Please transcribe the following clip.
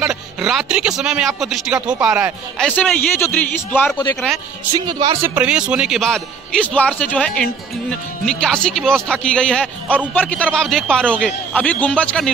रात्रि के समय में आपको दृष्टिगत हो पा रहा है। ऐसे में ये जो इस द्वार को देख रहे हैं, सिंह द्वार से प्रवेश होने के बाद इस द्वार से जो है निकासी की व्यवस्था की गई है। और ऊपर की तरफ आप देख पा रहे होंगे अभी गुंबज का।